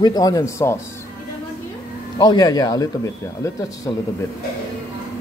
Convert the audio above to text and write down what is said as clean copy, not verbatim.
Sweet onion sauce. You don't want here? Oh yeah, a little bit, yeah, a little, just a little bit.